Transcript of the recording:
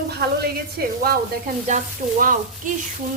ভালো লেগেছে। ওয়াও, দেখেন জাস্ট ওয়াও, কি সুন্দর।